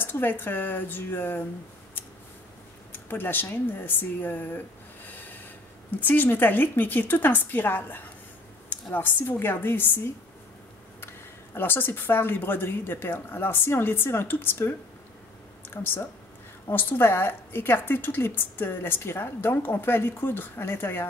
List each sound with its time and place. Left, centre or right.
0.0 s a woman's voice: left
2.9 s a woman's voice: left
11.5 s a woman's voice: left